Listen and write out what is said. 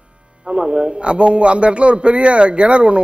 ஆமாம் சார். அப்போ உங்க அந்த இடத்துல ஒரு பெரிய கிணறு ஒன்று.